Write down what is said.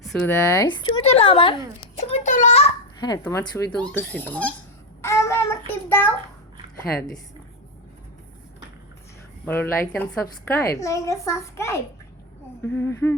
Sudais. ছবি তোলো, আমার ছবি তোলো। হ্যাঁ, তোমার ছবি তুলতেছি তোমার। আমার টিপ দাও। হ্যাঁ, দিছি। বলো, like and subscribe. Like, subscribe.